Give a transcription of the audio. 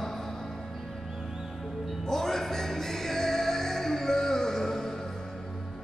Or if in the end, love.